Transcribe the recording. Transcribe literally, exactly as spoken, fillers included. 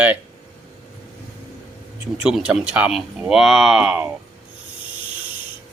ย ชุ่มๆช่ำๆว้าว